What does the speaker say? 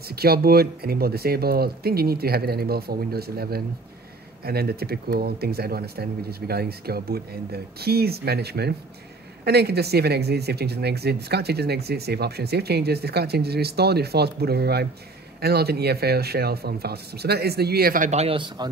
Secure boot, enable, disable. I think you need to have it enabled for Windows 11. And then the typical things I don't understand, which is regarding secure boot and the keys management. And then you can just save and exit, save changes and exit, discard changes and exit, save options, save changes, discard changes, restore default boot override, and launch an EFI shell from file system. So that is the UEFI BIOS on